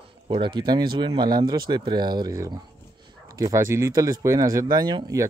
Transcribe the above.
Por aquí también suben malandros depredadores, hermano, que facilito les pueden hacer daño y